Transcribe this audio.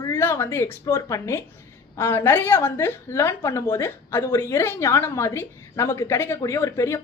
ஃபுல்லாக வந்து எக்ஸ்ப்ளோர் பண்ணி நிறைய வந்து லேர்ன் பண்ணும்போது அது ஒரு இறை ஞானம் மாதிரி நமக்கு கிடைக்கக்கூடிய ஒரு பெரிய.